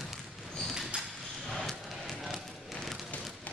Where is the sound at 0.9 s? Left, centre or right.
Right.